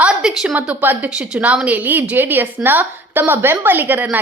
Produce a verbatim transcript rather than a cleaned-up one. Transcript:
ಅಧ್ಯಕ್ಷ ಮತ್ತು ಉಪಾಧ್ಯಕ್ಷ ಚುನಾವಣೆಯಲ್ಲಿ ಜೆಡಿಎಸ್ನ ತಮ್ಮ ಬೆಂಬಲಿಗರನ್ನ.